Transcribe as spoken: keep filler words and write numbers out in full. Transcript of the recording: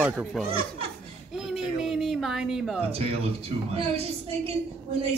Microphones. Eeny, meeny, miny, mo. The Tale of Two Mics. I was just thinking when they.